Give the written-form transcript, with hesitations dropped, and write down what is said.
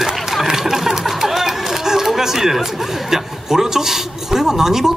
おかしいじゃないですか。じゃあこれをちょっと、これは何バ